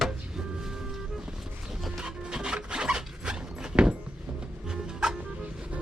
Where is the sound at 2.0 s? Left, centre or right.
Right.